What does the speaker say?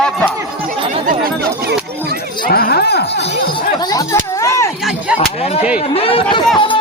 ఆహా.